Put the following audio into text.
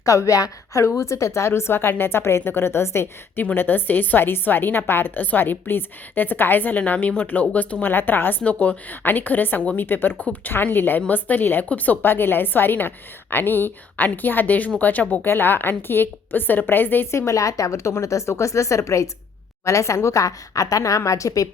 काव्या हळूच त्याचा रुसवा काढण्याचा प्रयत्न करत असते. ती म्हणत असते, सॉरी सॉरी ना पार्थ, सॉरी प्लीज. त्याचं काय झालं ना, मी म्हटलं उगाच तुम्हाला त्रास नको आणि खरं सांगू, मी पेपर खूप छान लिहिला आहे, मस्त लिहिला आहे, खूप सोपा गेला आहे, सॉरी ना. आणि आणखी हा देशमुखाच्या बोक्याला आणखी एक सरप्राईज द्यायचे मला. त्यावर तो म्हणत असतो, कसलं सरप्राईज? मला सांगू का, आता ना माझे पेपर.